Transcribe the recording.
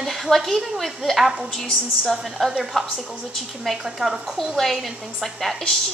Like even with the apple juice and stuff and other popsicles that you can make like out of Kool-Aid and things like that, it's